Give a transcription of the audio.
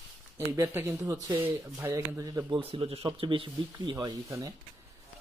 এই ব্যাটটা কিন্তু হচ্ছে ভাইয়া কিন্তু যেটা বলছিল যে সবচেয়ে বেশি বিক্রি হয় এখানে।